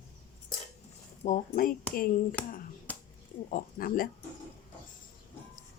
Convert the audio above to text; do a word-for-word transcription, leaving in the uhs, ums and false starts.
บอกไม่เก่งค่ะ ออกน้ำแล้ว